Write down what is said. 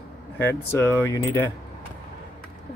Head, so you need a